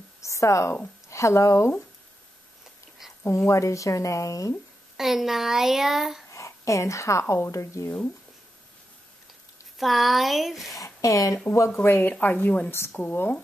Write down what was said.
So, hello. What is your name? Anaiah. And how old are you? 5. And what grade are you in school?